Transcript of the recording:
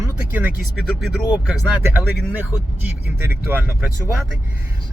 Ну таке на якісь підробках, знаєте, але він не хотів інтелектуально працювати.